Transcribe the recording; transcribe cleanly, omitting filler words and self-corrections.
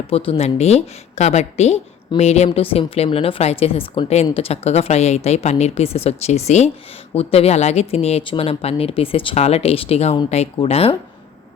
పోతుందండి. కాబట్టి medium to SIM ఫ్లేమ్లోనే fry చేసేసుకుంటే ఎంతో చక్కగా ఫ్రై అవుతాయి పన్నీర్ పీసెస్ వచ్చేసి. ఉత్తవి అలాగే తినేయచ్చు మనం పన్నీర్ పీసెస్, చాలా టేస్టీగా ఉంటాయి కూడా.